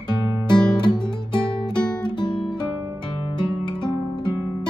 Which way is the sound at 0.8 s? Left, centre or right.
Centre.